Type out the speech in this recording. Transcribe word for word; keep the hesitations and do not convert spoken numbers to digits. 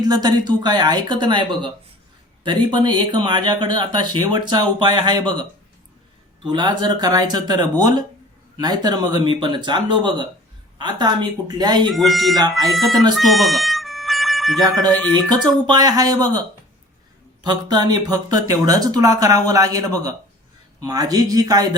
तरी तू काय ऐकत नाही बघ. तरी पण एक माझ्याकडं आता शेवटचा उपाय आहे बघ. तुला जर करायचं तर बोल, नाहीतर मग मी पण चाललो बघ. आता मी कुठल्याही गोष्टीला ऐकत नसतो बघ. तुझ्याकडं एकच उपाय आहे बघ, फक्त आणि फक्त तेवढंच तुला करावं लागेल बघ. माझी जी काय.